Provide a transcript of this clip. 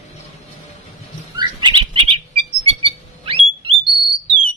(no speech)